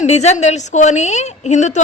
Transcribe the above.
నిజం తెలుసుకొని హిందుత్వం.